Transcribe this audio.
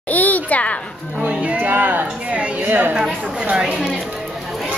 Eat them. Oh, He does. Yeah, you don't have to try it.